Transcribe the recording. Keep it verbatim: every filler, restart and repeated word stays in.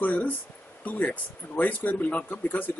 Square is two x and y square will not come because it